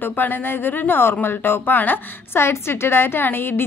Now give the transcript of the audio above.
ടോപ്പാണ്. എന്നാൽ ഇതൊരു നോർമൽ ടോപ്പാണ്. സൈഡ് സ്റ്റിറ്റഡ് ആയിട്ടാണ് ഈ.